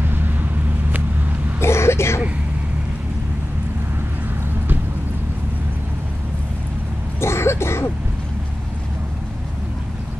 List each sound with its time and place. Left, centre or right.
0.0 s vehicle: right
1.6 s a sound: left
7.2 s cough: left